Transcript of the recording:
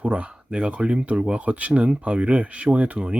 보라, 내가 걸림돌과 거치는 바위를 시온에 두노니.